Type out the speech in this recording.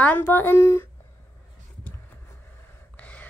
On button.